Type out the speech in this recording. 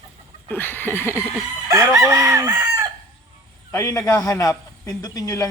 Pero kung kayo naghahanap, pindutin nyo lang.